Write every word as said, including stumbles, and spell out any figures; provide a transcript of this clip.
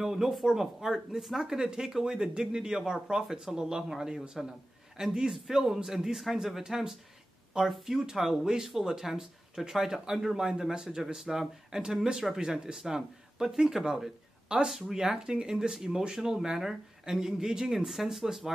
No, no form of art. It's not going to take away the dignity of our Prophet sallallahu alaihi wasallam. And these films and these kinds of attempts are futile, wasteful attempts to try to undermine the message of Islam and to misrepresent Islam. But think about it. Us reacting in this emotional manner and engaging in senseless violence.